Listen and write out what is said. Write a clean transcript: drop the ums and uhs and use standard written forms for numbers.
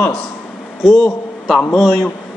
Nós, cor, tamanho,